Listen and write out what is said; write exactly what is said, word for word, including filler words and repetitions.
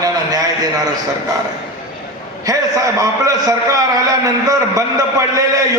न्याय देणारं सरकार आहे हे साहेब. आपलं सरकार आल्यानंतर बंद पडलेले.